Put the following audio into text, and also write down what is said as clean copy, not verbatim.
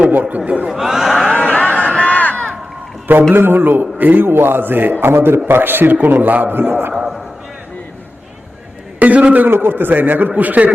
বরকত দেবে। প্রবলেম হলো এই ওয়াজে আমাদের পাকশির কোনো লাভ হলো না, এই জন্য তো এগুলো করতে চাইনি। এখন কুষ্টিয়ায়।